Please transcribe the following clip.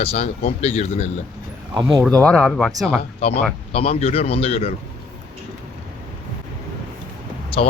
Sen komple girdin elle. Ama orada var abi, baksana bak. Tamam. Bak. Tamam, görüyorum, onu da görüyorum. Tamam.